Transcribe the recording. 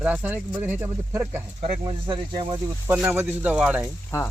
रासायनिक मध्ये ह्याच्यामध्ये फरक काय आहे? फरक म्हणजे सर, याच्यामध्ये उत्पन्नामध्ये सुद्धा वाढ आहे.